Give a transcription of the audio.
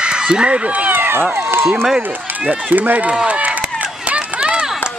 She made it. She made it. Yep, she made it.